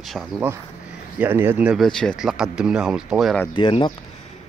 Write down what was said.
ان شاء الله. يعني هاد النباتات اللي قدمناهم للطويرات ديالنا.